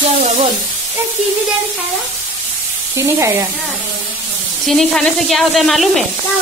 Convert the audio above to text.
क्या हुआ बोल? चीनी खाएगा। चीनी खाएगा? चीनी खाने से क्या होता है मालूम है?